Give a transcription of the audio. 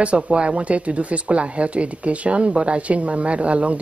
First of all, I wanted to do physical and health education, but I changed my mind along.